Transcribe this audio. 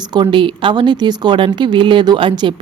తీసుకోండి, అవని తీసుకోవడానికి వీల్లేదు అని చెప్పి.